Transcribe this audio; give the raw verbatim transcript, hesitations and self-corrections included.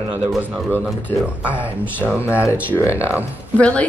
No, there was no rule number two. I'm so mad at you right now. Really?